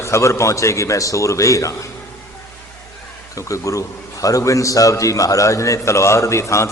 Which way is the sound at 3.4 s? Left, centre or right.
Left.